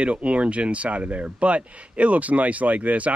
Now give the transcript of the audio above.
Of orange inside of there, but it looks nice like this.